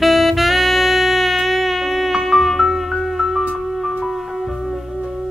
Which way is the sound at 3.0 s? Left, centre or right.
Centre.